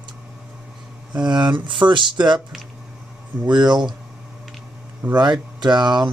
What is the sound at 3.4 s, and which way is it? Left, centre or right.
Speech, right.